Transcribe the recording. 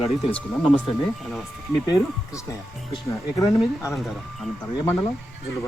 అడిగి తెలుసుకుందాం. నమస్తే అండి. నమస్తే. మీ పేరు? కృష్ణయ్య. కృష్ణ. ఎక్కడండి మీది? అనంతరం. అనంతరం. ఏ మండలం? జుల్లు.